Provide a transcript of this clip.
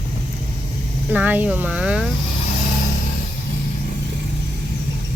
நாயுமா.